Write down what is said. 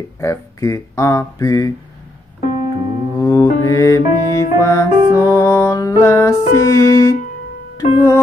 F G A B, Do re mi fa sol la si do.